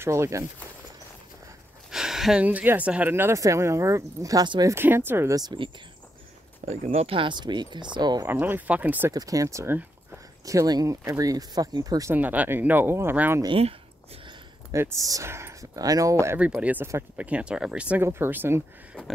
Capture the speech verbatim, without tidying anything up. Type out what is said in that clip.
Control again. And yes, I had another family member pass away of cancer this week. Like in the past week. So I'm really fucking sick of cancer killing every fucking person that I know around me. It's, I know everybody is affected by cancer, every single person.